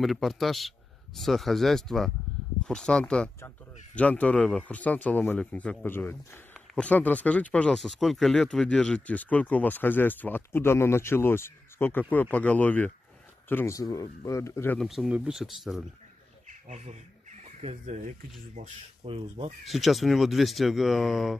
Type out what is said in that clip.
Репортаж с хозяйства Хурсанта Джантороева. Хурсант, салам алейкум, как поживаете? Хурсант, расскажите, пожалуйста, сколько лет вы держите, сколько у вас хозяйства, откуда оно началось, сколько, какое поголовье? Жүрүңүз, рядом со мной будь с этой стороны. Азыр кезде 200 баш коюбуз бар. Сейчас у него 200.